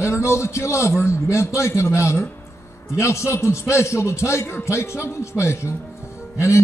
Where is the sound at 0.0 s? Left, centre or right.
Left.